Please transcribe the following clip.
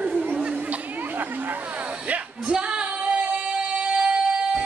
Yeah.